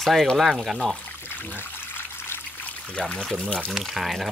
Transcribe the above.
ไส้ก็ล้างเหมือนกั๋นเนาะ นะ ยำมาจ๋นเมือกมันหายนะครับ